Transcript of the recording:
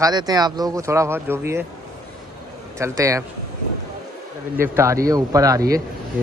दिखा देते हैं आप लोगों को थोड़ा बहुत जो भी है। चलते हैं। अभी लिफ्ट आ रही है, ऊपर आ रही है।